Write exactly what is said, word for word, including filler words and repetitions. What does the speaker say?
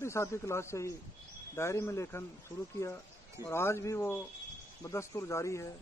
सातवीं क्लास से ही डायरी में लेखन शुरू किया और आज भी वो बदस्तूर जारी है।